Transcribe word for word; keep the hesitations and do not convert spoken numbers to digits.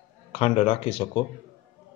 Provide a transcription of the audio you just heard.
ખાંડ રાખી શકો.